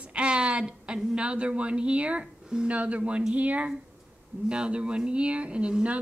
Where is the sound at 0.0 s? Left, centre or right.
Right.